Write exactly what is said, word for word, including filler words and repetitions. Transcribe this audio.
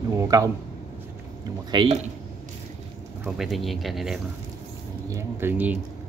Mùa công, nhưng mà khỉ. Phần cây tự nhiên, cây này đẹp nè, dáng tự nhiên.